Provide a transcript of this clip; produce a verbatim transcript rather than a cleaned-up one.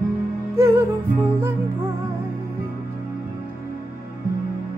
Beautiful and bright.